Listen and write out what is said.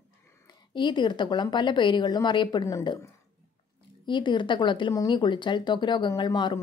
ഈ തീർത്ഥക്കുളം പല പേരുകളിലും അറിയപ്പെടുന്നുണ്ട്. ഈ തീർത്ഥക്കുളത്തിൽ മുങ്ങിക്കുളിച്ചാൽ ത്വക്ക് രോഗങ്ങൾ മാറുമെന്ന്.